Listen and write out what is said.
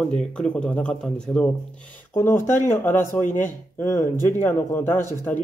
で来ることはなかったんですけど、この2人の争いね、ジュニアのこの男子2人。